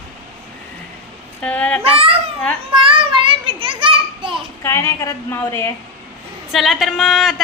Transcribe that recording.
तर आता हा? काय नाही करत मावरे. चला तर मग आता.